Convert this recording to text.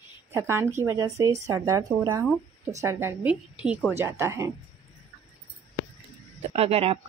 थकान की वजह से सर दर्द हो रहा हो तो सर दर्द भी ठीक हो जाता है। तो अगर आप।